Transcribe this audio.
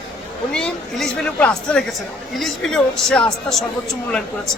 উনি ইলিশ ভ্যালির উপর আস্থা রেখেছেন, ইলিশ ভ্যালিও সে আস্থা সর্বোচ্চ মূল্যায়ন করেছে।